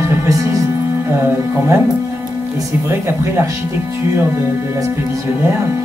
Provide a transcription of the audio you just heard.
Très précise quand même. Et c'est vrai qu'après l'architecture de l'aspect visionnaire,